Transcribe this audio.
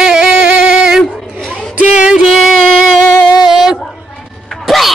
Do do.